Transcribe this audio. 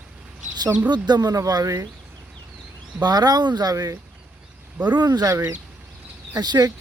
समृद्ध मनोभावे भारावून जावे, भरून जावे असे.